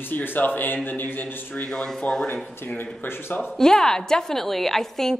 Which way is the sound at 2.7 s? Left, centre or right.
Left.